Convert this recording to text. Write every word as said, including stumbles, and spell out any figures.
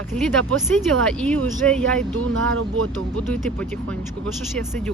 Так, Ліда посиділа, і вже я йду на роботу. Буду йти потихонечку, бо що ж я сидю.